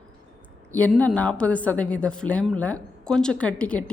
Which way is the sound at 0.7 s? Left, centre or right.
Centre.